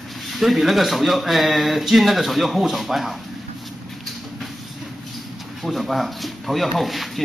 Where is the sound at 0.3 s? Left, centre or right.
Centre.